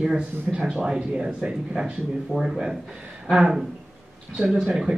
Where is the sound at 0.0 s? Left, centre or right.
Centre.